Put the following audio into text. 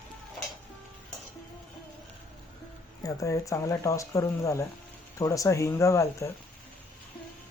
आता हे चांगलं टॉस करून झालं, थोडंसं हिंग घालतं.